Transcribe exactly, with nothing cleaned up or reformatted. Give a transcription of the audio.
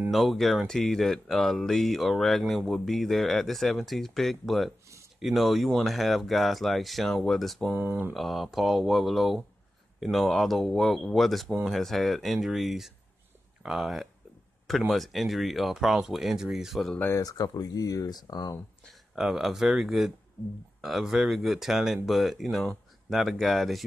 No guarantee that uh, Lee or Ragland will be there at the seventeenth pick, but you know, you wanna have guys like Sean Weatherspoon, uh, Paul Worrilow. You know, although Weatherspoon has had injuries, uh, pretty much injury uh, problems with injuries for the last couple of years. Um, a, a very good, a very good talent, but you know, not a guy that you